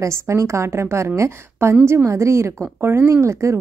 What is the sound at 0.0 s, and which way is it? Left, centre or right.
A woman's voice, right.